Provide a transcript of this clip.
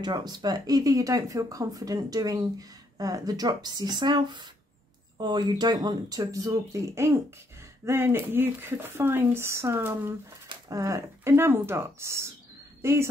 Drops, but either you don't feel confident doing the drops yourself, or you don't want to absorb the ink, then you could find some enamel dots. These